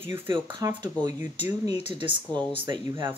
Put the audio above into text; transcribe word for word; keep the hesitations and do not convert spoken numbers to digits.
If you feel comfortable, you do need to disclose that you have